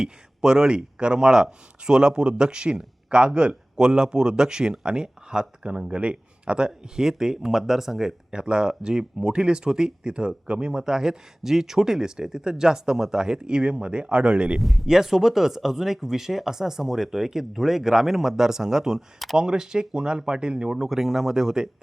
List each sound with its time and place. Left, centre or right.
0.0 s speech: centre
14.6 s speech: centre; by 20.8 s right
20.8 s speech: centre